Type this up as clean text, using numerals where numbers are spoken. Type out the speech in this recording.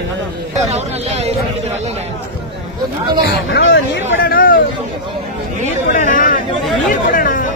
ನೀರ್ ಕೊಡೋಣ, ನೀರ್ ಕೊಡೋಣ, ನೀರ್ ಕೊಡೋಣ.